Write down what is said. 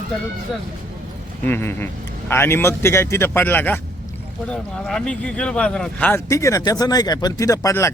हम्म, हम्म, हम्म. आणि मग ते काय तिथं पडला का? आम्ही गेलो बाजारात. हा, ठीक आहे ना, त्याचं नाही काय, पण तिथं पडला.